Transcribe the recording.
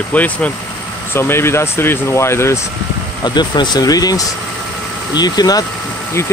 Replacement. So maybe that's the reason why there's a difference in readings. You cannot.